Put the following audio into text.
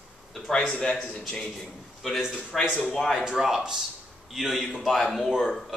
The price of X isn't changing. But as the price of Y drops, you know you can buy more.